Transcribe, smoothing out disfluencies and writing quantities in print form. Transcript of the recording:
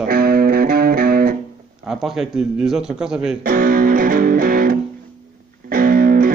À part qu'avec les autres cordes, ça fait.